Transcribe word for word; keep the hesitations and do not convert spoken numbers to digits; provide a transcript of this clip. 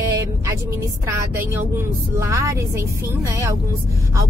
É administrada em alguns lares, enfim, né? Alguns,